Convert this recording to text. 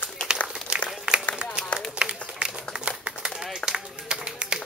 Kijk.